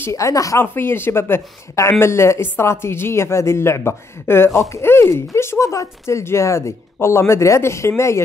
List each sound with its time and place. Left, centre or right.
0.1 s speech: left
0.6 s speech: left